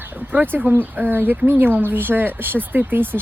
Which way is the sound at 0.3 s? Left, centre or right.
Right.